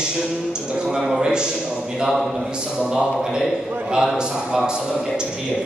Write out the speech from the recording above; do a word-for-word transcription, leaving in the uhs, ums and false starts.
To the commemoration of Milad al-Nabi sallallahu alayhi wa sallam get to hear.